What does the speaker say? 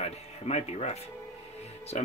It might be rough. So I'm